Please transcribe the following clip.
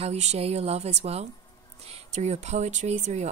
How you share your love as well, through your poetry, through your